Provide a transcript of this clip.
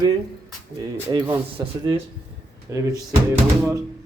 Evin eyvan hissəsidir. Belə bir kiçik eyvanı var.